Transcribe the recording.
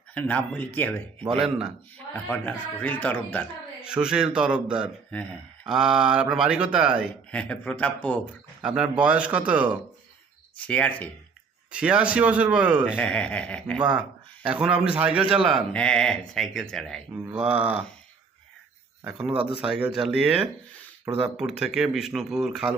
নাম বলি কি হবে? বলেন না। আমার নাম সুশীল তরফদার। সুশীল তরফদার। হ্যাঁ। আর আপনার বাড়ি কোথায়? হ্যাঁ, প্রতাপপুর। আপনার বয়স কত? 86। 86 বছর বয়স। হ্যাঁ। বাহ, এখন আপনি সাইকেল চালান? হ্যাঁ, সাইকেল চালাই। বাহ, এখনো দাদু সাইকেল চালিয়ে প্রতাপপুর থেকে বিষ্ণুপুর খাল।